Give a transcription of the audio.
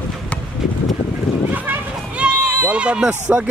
बल कट्न सके।